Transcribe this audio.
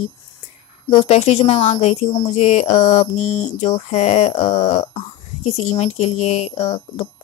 तो स्पेशली जो मैं वहाँ गई थी वो मुझे अपनी जो है किसी इवेंट के लिए।